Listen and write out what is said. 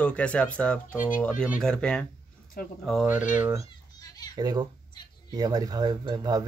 तो कैसे आप सब? तो अभी हम घर पे हैं और ये देखो, ये हमारी भाभी।